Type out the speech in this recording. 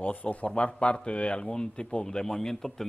o formar parte de algún tipo de movimiento.